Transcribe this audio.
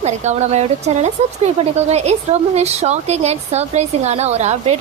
மறக்காம நம்ம யூடியூப் சேனலை சப்ஸ்கிரைப் பண்ணிக்கோங்க. இஸ் ரொம்பவே ஷாக்கிங் அண்ட் சர்ப்ரைசிங்கான ஒரு அப்டேட்.